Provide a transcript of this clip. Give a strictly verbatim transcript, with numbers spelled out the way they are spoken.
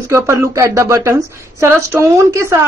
के ऊपर। Look at the buttons, सारा स्टोन के साथ।